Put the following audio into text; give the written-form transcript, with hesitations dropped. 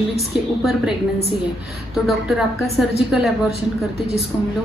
weeks के ऊपर pregnancy है तो डॉक्टर आपका सर्जिकल एबॉर्शन करते, जिसको हम लोग